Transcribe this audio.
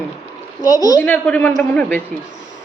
পুদিনার পরিমাণটা মনে হয় বেশি।